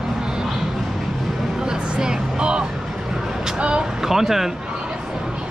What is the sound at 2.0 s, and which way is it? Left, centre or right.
Speech, centre.